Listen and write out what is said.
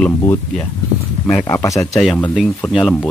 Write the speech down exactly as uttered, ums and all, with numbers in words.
Lembut ya. Merek apa saja yang penting furnya lembut.